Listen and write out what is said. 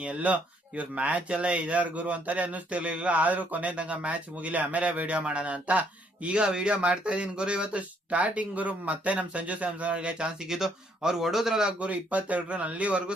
ಎಲ್ಲೋ ಇವ್ರ ಮ್ಯಾಚ್ ಎಲ್ಲ ಇದಾರ್ ಗುರು ಅಂತಾನೆ ಅನ್ನಿಸ್ತಿರ್ಲಿಲ್ಲ. ಆದ್ರೂ ಕೊನೆ ತನಕ ಮ್ಯಾಚ್ ಮುಗಿಲಿ, ಆಮೇಲೆ ವಿಡಿಯೋ ಮಾಡೋಣ ಅಂತ ಈಗ ವಿಡಿಯೋ ಮಾಡ್ತಾ ಇದೀನಿ ಗುರು. ಇವತ್ತು ಸ್ಟಾರ್ಟಿಂಗ್ ಗುರು ಮತ್ತೆ ನಮ್ ಸಂಜು ಸ್ಯಾಮ್ಸನ್ ಅವ್ರಿಗೆ ಚಾನ್ಸ್ ಸಿಕ್ಕಿದ್ದು. ಅವ್ರು ಹೊಡೋದ್ರಲ್ಲ ಗುರು 22 ರನ್, ಅಲ್ಲಿವರೆಗೂ.